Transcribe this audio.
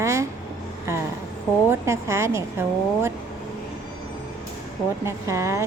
โค้ดนะคะเนี่ยโค้ดนะคะ